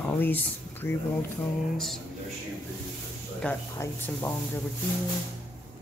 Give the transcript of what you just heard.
All these pre-rolled cones. Got pipes and bongs over here.